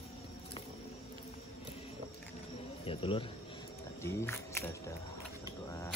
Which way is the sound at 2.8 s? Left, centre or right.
Centre.